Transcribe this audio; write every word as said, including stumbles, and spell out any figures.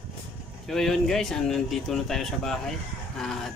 So yun guys, nandito na tayo sa bahay. At